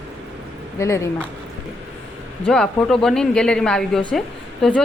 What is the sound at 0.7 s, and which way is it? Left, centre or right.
Speech, centre.